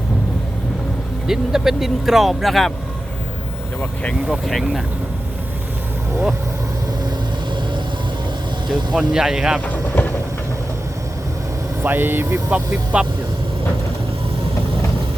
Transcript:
ดินจะเป็นดินกรอบนะครับ จะว่าแข็งก็แข็งนะ โอ้ เจอก้อนใหญ่ครับ ไฟวิบวับวิบวับอยู่